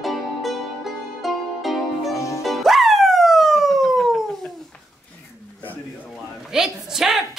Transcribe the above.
It's Champ.